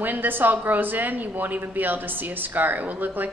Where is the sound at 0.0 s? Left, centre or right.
Right.